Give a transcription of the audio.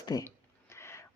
असते.